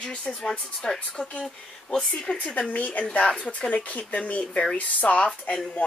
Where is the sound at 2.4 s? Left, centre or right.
Left.